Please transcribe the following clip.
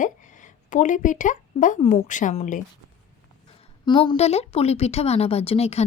পুলি পিঠা বা মুগ শামুলি। মুগ ডালের পুলি পিঠা বানাবার জন্য এখানে।